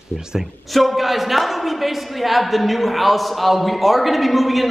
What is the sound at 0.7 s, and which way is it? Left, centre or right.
Speech, centre.